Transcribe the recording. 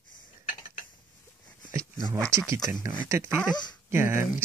Ay, no, chiquita, no. Espera. Ya.